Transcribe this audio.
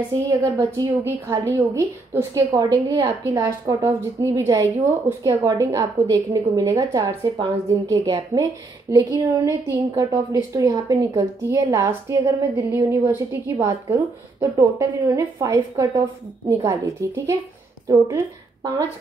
ऐसे ही अगर बची होगी, खाली होगी, तो उसके अकॉर्डिंगली आपकी last cut off जितनी भी जाएगी वो उसके अकॉर्डिंग आपको देखने को मिलेगा 4 से 5 दिन के गैप में। लेकिन उन्होंने 3 cut off list तो यहाँ पे निकलती है। लास्ट ही अगर मैं दिल्ली यूनिवर्सिटी की बात करूँ तो टोटल इन्होंने 5 कट ऑफ निकाली थी, ठीक है। टोटल 5।